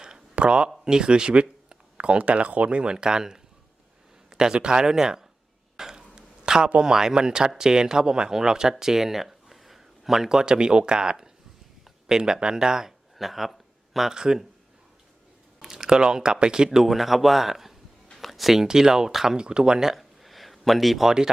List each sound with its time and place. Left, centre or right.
0.3 s speech: right
5.7 s throat clearing: centre
6.7 s speech: centre
13.1 s a sound: centre
14.1 s speech: centre
15.6 s speech: centre
16.6 s speech: centre
18.2 s a sound: centre
18.6 s speech: centre
19.9 s a sound: centre